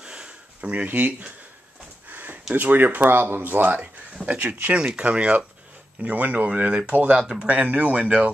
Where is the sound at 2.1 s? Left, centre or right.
Right.